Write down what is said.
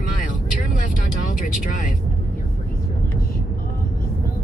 Mile, turn left onto Aldrich Drive.